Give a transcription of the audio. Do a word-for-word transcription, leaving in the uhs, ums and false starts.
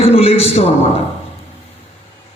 నువ్వు లెగుస్తావు అనమాట.